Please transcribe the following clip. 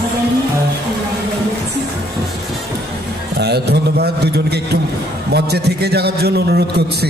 ধন্যবাদ দুজনকে, একটু মঞ্চে থেকে যাওয়ার জন্য অনুরোধ করছি।